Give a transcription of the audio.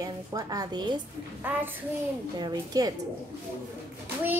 And what are these? Ice cream. Very good. We.